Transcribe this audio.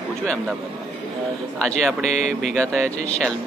છું અમદાવાદમાં. આજે આપણે ભેગા થયા છે. શેલ્બી.